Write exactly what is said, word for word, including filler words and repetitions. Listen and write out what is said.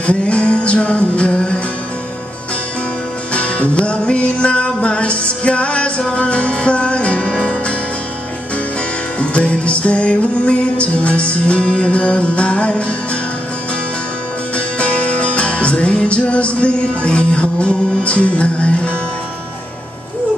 Veins run dry. Love me now, my sky's on fire. Baby, stay with me till I see the light. As the angels lead me home tonight.